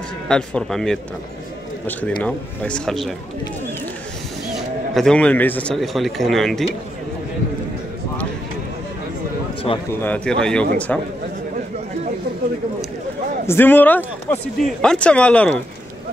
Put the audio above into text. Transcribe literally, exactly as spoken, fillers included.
ألف وأربعمية درهم باش خديناهم. الله يسخر الجميع. هادو هما المعيزات الاخوان اللي كانوا عندي تبارك الله. هادي راه هي وبنتها. زدي مراد انت مع لاروي.